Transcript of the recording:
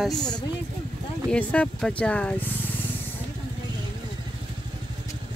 ये सब 50।